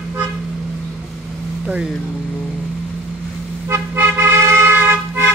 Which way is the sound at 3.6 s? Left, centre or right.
Right.